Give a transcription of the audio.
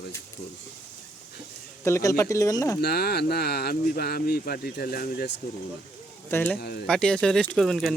ফুল। তাহলে কাল পার্টি নেবেন না? না না, আমি পার্টি তাহলে আমি রেস্ট করবো না। তাহলে পার্টি এসে রেস্ট করবেন কেন?